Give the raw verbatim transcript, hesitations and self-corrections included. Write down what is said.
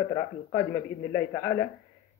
الفترة القادمة بإذن الله تعالى.